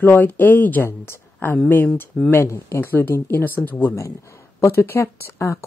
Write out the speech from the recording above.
Agents and maimed many, including innocent women. But we kept our